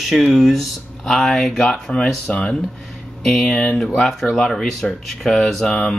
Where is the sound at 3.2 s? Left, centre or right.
Centre.